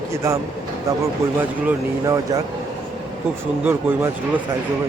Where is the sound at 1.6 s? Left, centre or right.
Centre.